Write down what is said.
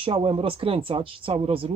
Musiałem rozkręcać cały rozrusznik.